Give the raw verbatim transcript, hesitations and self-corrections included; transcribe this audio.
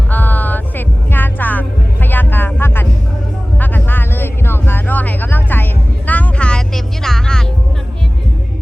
เอ่อเสร็จงานจากพยากาพากัน พากันมาเลยพี่น้องค่ะรอให้กำลังใจนั่งถ่ายเต็มอยู่หน้าห้าน